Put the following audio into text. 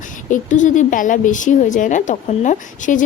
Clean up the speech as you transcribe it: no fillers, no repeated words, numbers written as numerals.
একটু যদি বেলা বেশি হয়ে যায় না, তখন না সে।